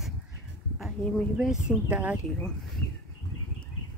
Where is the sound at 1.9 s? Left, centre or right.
Right.